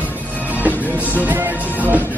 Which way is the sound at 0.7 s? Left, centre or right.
Right.